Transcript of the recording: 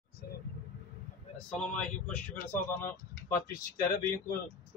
Assalomu alaykum, Qo'shko'pir savdoni подписчик lari. Bugun.